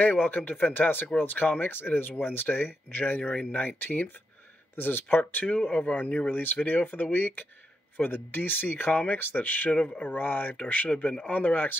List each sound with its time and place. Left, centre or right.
0.0 s speech: left